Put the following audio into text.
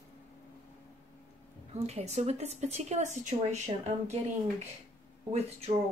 Okay, so with this particular situation, I'm getting withdrawal.